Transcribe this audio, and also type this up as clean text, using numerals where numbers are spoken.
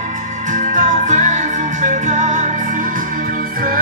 Talvez um pedaço do céu.